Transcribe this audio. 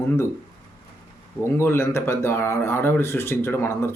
ముందు ఒంగోలు ఎంత పెద్ద హడావిడి సృష్టించడం మనందరం.